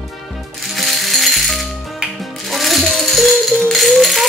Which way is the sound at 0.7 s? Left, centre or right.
Centre.